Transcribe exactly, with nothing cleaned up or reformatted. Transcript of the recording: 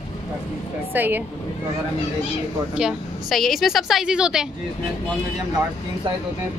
बाकी इस टाइप की आपको सही है, कुर्ती वगैरह मिल जाएगी ये कॉटन क्या में। सही है। इसमें सब साइजेस होते हैं। जी इसमें small medium large तीन साइज होते हैं।